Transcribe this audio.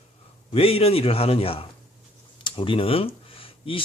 왜 이런 일을 하느냐? 우리는 이